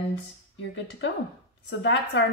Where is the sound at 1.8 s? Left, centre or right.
Left.